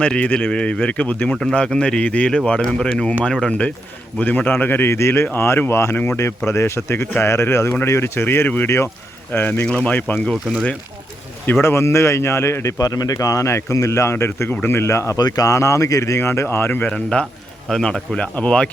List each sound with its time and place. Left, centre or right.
0.0 s speech: left
4.2 s speech: left
4.9 s a man's voice: left
5.2 s a man's voice: left
9.6 s speech: centre
11.6 s a man's voice: left
12.7 s speech: left
13.1 s a man's voice: left
15.1 s speech: left
15.5 s a man's voice: left
16.2 s a man's voice: left
16.9 s speech: centre